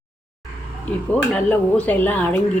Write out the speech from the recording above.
இப்போது நல்லா ஓசையெல்லாம் அடங்கி.